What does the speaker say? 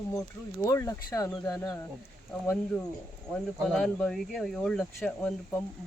Motor 7 lakh ಅನುದಾನ, ಒಂದು ಒಂದು ಫಲಾನುಭವಿಗೆ 7 ಲಕ್ಷ ಒಂದು ಪಂಪ್.